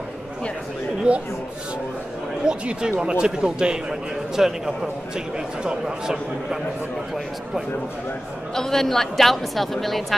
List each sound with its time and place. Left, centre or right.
1.1 s speech: right
2.4 s a man's voice: centre
8.5 s a woman's voice: centre